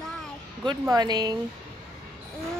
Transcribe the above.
Good morning.